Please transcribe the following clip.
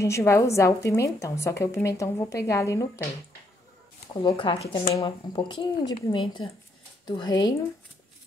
A gente vai usar o pimentão, só que o pimentão eu vou pegar ali no pé. Colocar aqui também um pouquinho de pimenta do reino.